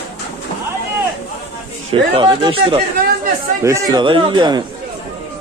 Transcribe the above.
Şeftali 5 lira. 5 lira da iyi yani.